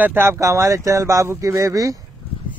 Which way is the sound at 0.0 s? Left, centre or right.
Right.